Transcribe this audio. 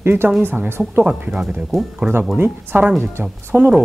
일정 이상의 속도가 필요하게 되고, 그러다 보니 사람이 직접 손으로